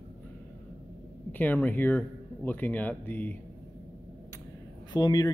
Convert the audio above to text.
Camera here looking at the flowmeter